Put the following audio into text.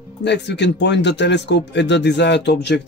Next, we can point the telescope at the desired object.